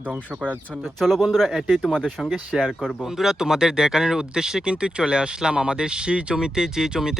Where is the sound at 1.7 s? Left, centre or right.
Centre.